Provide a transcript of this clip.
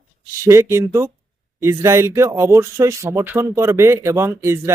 সে কিন্তু ইসরায়েলকে অবশ্যই সমর্থন করবে এবং।